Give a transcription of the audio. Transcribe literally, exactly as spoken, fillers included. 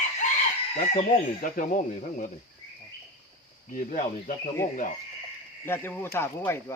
จักชั่วโมงนี่จักชั่วโมงนี่ทั้งหมดนี่ กรีดแล้วนี่จักชั่วโมงแล้ว แล้วแต่ผู้สาผู้ไหวตัว